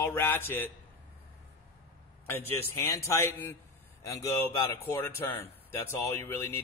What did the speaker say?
Ratchet and just hand tighten and go about a quarter turn. That's all you really need.